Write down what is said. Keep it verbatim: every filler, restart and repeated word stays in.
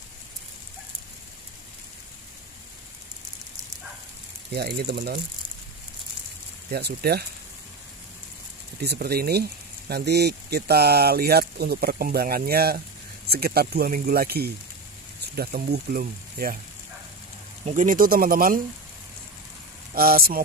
Ya, ini teman-teman. Ya, sudah. Jadi seperti ini. Nanti kita lihat untuk perkembangannya sekitar dua minggu lagi. Sudah tumbuh belum ya. Mungkin itu teman-teman. Uh, semoga.